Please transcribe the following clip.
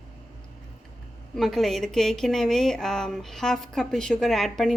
மக்களே, இதுக்கு ஏற்கனவே half cup sugar add பண்ணி.